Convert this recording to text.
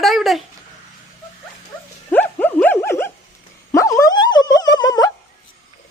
ഇവിടെ.